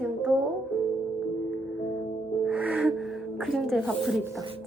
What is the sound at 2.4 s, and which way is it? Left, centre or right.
Music, centre.